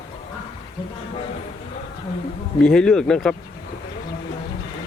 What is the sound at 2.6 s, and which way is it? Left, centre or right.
Speech, centre.